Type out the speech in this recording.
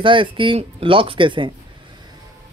है, इसकी लॉक्स कैसे हैं?